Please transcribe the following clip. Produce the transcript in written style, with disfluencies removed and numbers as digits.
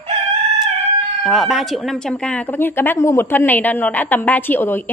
Đó, 3 triệu 500k các bác nhé. Các bác mua một thân này nó đã tầm 3 triệu rồi.